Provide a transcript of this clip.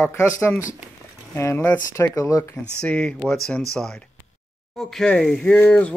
Kustomz, and let's take a look and see what's inside. Okay, here's